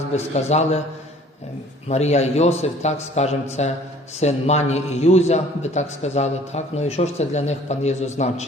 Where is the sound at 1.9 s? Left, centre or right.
Left.